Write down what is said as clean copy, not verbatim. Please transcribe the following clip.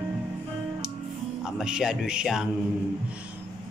Masyado siyang